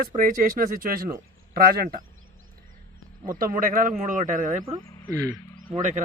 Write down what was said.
Spray చేసిన situation Trajenta మొత్తం 3 ఎకరాలకు 3 కొట్టారు కదా ఇప్పుడు. 3 ఎకరాలు.